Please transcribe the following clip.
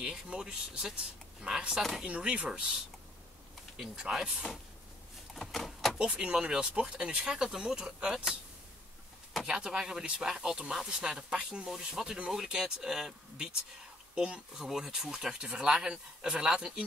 Parkeermodus zet, maar staat u in reverse, in drive of in manueel sport en u schakelt de motor uit, gaat de wagen weliswaar automatisch naar de parkingmodus, wat u de mogelijkheid biedt om gewoon het voertuig te verlaten in.